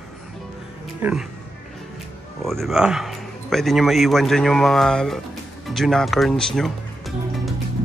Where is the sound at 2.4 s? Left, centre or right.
Centre.